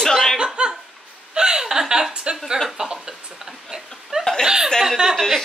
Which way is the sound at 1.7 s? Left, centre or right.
Centre.